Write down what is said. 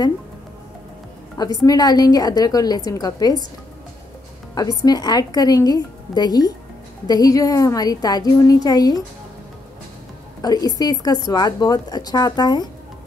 अब इसमें डालेंगे अदरक और लहसुन का पेस्ट। अब इसमें ऐड करेंगे दही। दही जो है हमारी ताज़ी होनी चाहिए और इससे इसका स्वाद बहुत अच्छा आता है।